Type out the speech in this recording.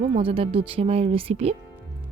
মজাদার দুধ সেমাইয়ের রেসিপি।